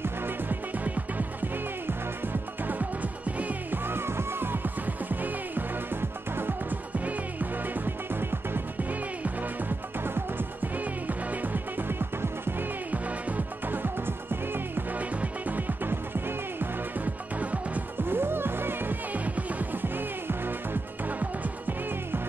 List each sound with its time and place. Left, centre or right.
0.0 s music: right
0.8 s music: right
3.7 s music: right
10.0 s music: right
13.7 s music: right
15.0 s music: right
17.4 s music: right
18.0 s music: right